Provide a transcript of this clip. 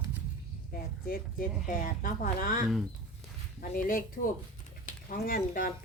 8778เนาะพ่อเนาะ อืม อันนี้เลขทูบของเงินดอน